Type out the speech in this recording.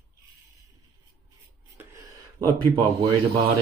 A lot of people are worried about